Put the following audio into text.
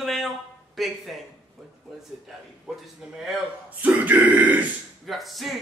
The mail. Big thing. What is it, Daddy? What is in the mail? CDs! We got CDs.